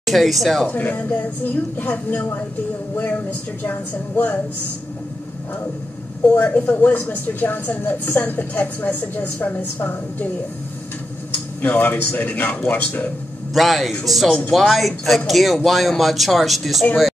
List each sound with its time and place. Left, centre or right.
0.0 s speech: centre
0.7 s a woman's voice: left
3.3 s speech: left
6.2 s speech: left
11.7 s speech: left
13.5 s speech: centre